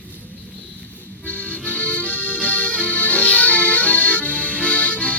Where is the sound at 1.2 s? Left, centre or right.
Left.